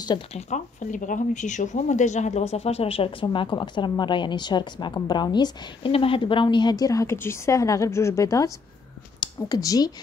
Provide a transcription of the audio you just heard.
دقيقة، فاللي بغاهم يمشي يشوفهم. وديجا هاد الوصفات راه شاركتهم معكم أكثر من مرة، يعني شاركت معكم براونيز، إنما هاد البراوني هادي راها كتجي ساهله غير بجوج بيضات وكتجي.